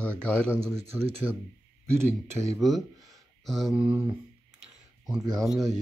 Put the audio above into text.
Guideline Solitaire Bidding Table. Und wir haben ja